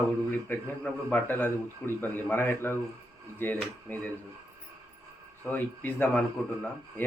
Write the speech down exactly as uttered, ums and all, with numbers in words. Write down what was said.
Pregnant ఉన్నప్పుడు బట్టలు అది ఉతుకుడు ఇబ్బంది, మనం ఎట్లా ఇది చేయలేము, మీకు తెలుసు. సో ఇప్పిద్దాం అనుకుంటున్నా.